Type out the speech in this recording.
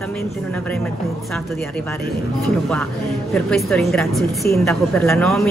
Non avrei mai pensato di arrivare fino qua, per questo ringrazio il sindaco per la nomina.